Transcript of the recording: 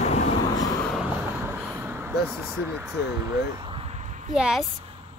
That's the cemetery, right? Yes.